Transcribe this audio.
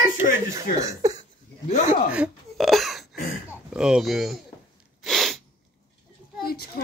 Cash register. Yeah. Oh man. We